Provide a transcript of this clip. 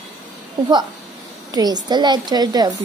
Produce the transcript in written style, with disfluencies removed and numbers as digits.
W. Trace the letter W.